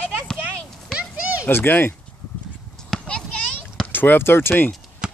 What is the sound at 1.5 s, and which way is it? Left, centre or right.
Speech, left.